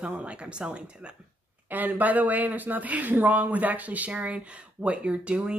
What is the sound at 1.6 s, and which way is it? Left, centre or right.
Speech, right.